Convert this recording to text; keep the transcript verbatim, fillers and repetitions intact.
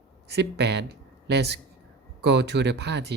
สิบแปด Let's go to the party.